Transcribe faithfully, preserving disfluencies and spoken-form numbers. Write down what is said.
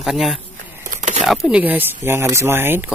Makanya siapa nih guys yang habis main kok?